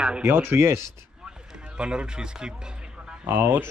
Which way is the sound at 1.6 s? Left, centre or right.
Centre.